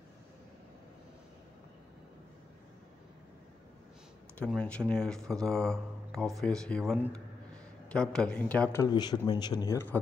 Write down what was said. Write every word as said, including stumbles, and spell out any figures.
You can mention here for the top face A one, capital. In capital we should mention here for.